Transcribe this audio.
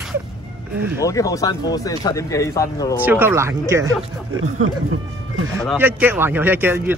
我已經好辛苦，先7點幾起身噶咯喎。超級難 get，係啦。一 get 還有一 get，越。